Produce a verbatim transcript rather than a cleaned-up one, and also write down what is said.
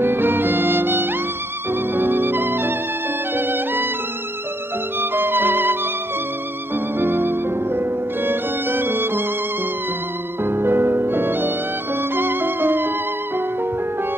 (no speech)